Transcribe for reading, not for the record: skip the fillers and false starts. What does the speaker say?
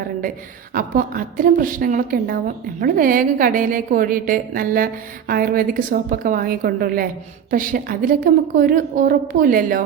അപ്പോൾ അത്തരം പ്രശ്നങ്ങളൊക്കെ ഉണ്ടാകുമ്പോൾ നമ്മൾ വേഗം കടയിലേക്ക് ഓടിയിട്ട് നല്ല ആയുർവേദിക് സോപ്പൊക്കെ വാങ്ങിക്കൊണ്ടുല്ലേ. പക്ഷെ അതിലൊക്കെ നമുക്കൊരു ഉറപ്പുമില്ലല്ലോ.